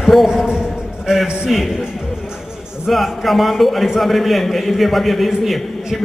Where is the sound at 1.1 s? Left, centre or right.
Centre.